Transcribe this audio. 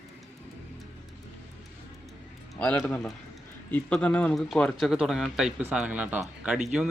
വാലാട്ടുന്നുണ്ടോ? ഇപ്പം തന്നെ നമുക്ക് കുറച്ചൊക്കെ തുടങ്ങുന്ന ടൈപ്പ് സാധനങ്ങളാട്ടോ. കടിക്കുമെന്ന്.